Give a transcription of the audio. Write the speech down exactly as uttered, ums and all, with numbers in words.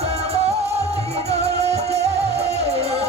যেমনই রয়েছে।